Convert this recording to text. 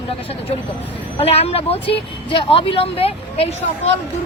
সাথে জড়িত। ফলে আমরা বলছি যে অবিলম্বে এই সকল।